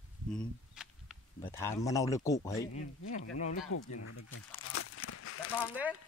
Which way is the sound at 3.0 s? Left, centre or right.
Left.